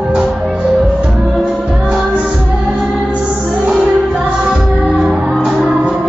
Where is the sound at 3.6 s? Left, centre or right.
Centre.